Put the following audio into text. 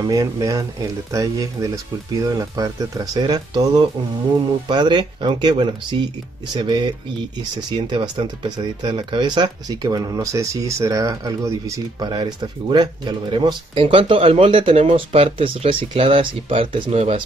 También vean el detalle del esculpido en la parte trasera, todo muy muy padre, aunque bueno, sí se ve y se siente bastante pesadita la cabeza, así que bueno, no sé si será algo difícil parar esta figura, ya lo veremos. En cuanto al molde, tenemos partes recicladas y partes nuevas.